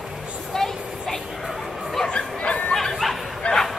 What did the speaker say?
Stay, stay.